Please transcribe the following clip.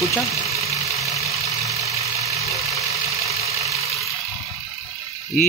Escucha. Y